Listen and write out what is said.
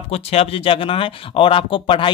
आपको 6 बजे जागना है और आपको पढ़ाई।